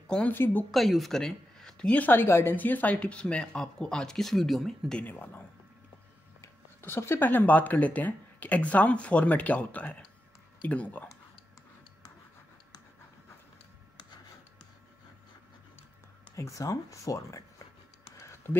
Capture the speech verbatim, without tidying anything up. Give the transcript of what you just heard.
कौन सी बुक का यूज़ करें, तो ये सारी गाइडेंस, ये सारी टिप्स मैं आपको आज की इस वीडियो में देने वाला हूँ। तो सबसे पहले हम बात कर लेते हैं कि एग्ज़ाम फॉर्मेट क्या होता है इग्नू का। एग्ज़ाम फॉर्मेट तो।